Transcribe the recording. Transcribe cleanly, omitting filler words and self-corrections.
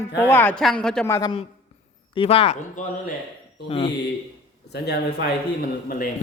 เพราะว่าช่างเขาจะมาทำ ตีฝ้า ผมก็นั่นแหละ ตรงที่สัญญาณไวไฟที่มันแรง